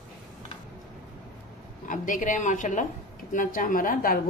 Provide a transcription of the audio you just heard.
आप देख रहे हैं माशाल्लाह कितना अच्छा हमारा दाल।